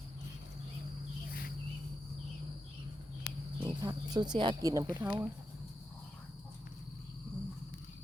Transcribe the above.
มีผักสุเสียกินนะผู้เฒ่าอะ